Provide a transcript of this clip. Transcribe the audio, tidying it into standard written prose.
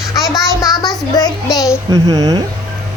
I buy Mama's birthday.